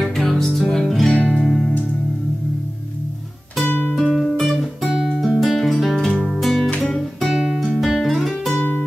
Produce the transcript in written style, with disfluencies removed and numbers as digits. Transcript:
Comes to an end.